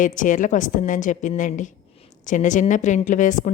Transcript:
చీరలకు వస్తుందని చెప్పిందండి. చిన్న చిన్న ప్రింట్లు వేసుకుంటే.